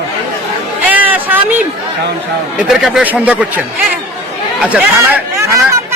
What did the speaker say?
শামীম। এদেরকে আপনারা সন্দেহ করছেন? হ্যাঁ। আচ্ছা, থানা।